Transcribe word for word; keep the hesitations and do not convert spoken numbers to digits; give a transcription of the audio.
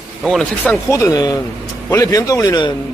요거는 색상 코드는 원래 비엠더블유는.